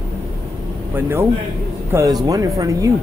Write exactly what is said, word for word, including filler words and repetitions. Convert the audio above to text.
But no, 'cause one in front of you.